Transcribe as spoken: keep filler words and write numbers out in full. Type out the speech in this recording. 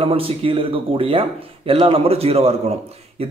Elements கீழே இருக்கக்கூடிய எல்லா நம்பரும் ஜீரோவாக இருக்கணும்.